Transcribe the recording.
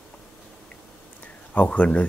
เอาคืนด้วย